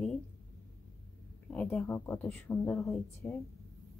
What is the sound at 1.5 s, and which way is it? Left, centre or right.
Speech, centre.